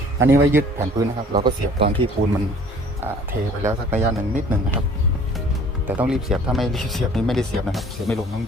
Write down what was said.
อันนี้ไว้ยึดแผ่นพื้นนะครับ เราก็เสียบตอนที่ปูนมัน เทไปแล้วสักระยะหนึ่งนิดหนึ่งนะครับ แต่ต้องรีบเสียบถ้าไม่รีบเสียบนี่ไม่ได้เสียบนะครับ เสียบไม่ลงต้อง